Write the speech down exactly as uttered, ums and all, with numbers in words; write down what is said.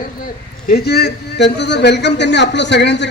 हे जे त्यांचं जे welcome त्यांनी आपलं सगळ्यांचं.